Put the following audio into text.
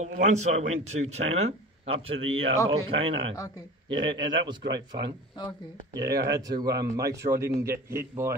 Once I went to Tanna, up to the volcano. Okay. Yeah, and that was great fun. Okay. Yeah, I had to make sure I didn't get hit by